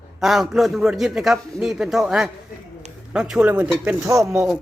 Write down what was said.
อ้าว กลัวตำรวจยึดนะครับ นี่เป็นท่อนะ น้องชูเลยเหมือนเป็นท่อโม